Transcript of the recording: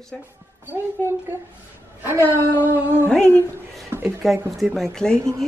Hoi Femke. Hallo. Hoi. Even kijken of dit mijn kleding is.